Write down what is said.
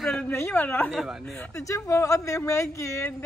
န့ၢ်ဘၣ်နီၤ, တကၠိဖိအီသံးမှဲက့ၤ တ